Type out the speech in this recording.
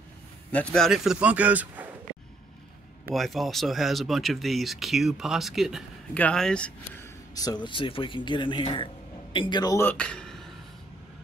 That's about it for the Funkos. Wife also has a bunch of these Q Posket guys. So let's see if we can get in here and get a look.